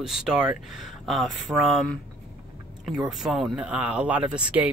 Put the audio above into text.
Start from your phone. A lot of escape.